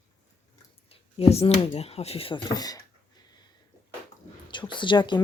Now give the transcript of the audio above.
Yazın öyle hafif hafif. Çok sıcak yemek.